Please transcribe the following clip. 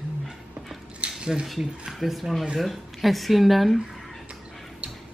Then she, this one like this. I seen that.